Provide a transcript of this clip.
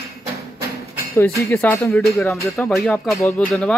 तो इसी के साथ मैं वीडियो को विराम देता हूँ। भैया आपका बहुत बहुत धन्यवाद।